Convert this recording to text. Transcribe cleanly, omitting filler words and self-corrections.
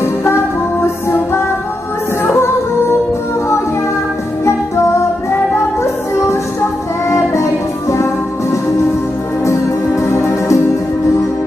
Бабусю, бабусю, голубко моя, як добре, бабусю, що в тебе єсть я.